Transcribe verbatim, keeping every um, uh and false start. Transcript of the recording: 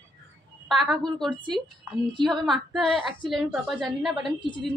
পাকা কুল করছি। কীভাবে মাখতে হয় অ্যাকচুয়ালি আমি প্রপার জানি না, বাট আমি কিছুদিন।